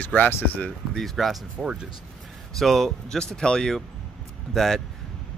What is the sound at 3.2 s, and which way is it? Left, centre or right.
Speech, centre.